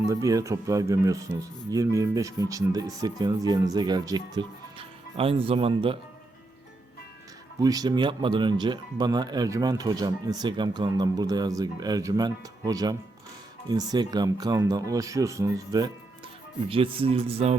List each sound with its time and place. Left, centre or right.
0.1 s speech: centre
7.6 s speech: centre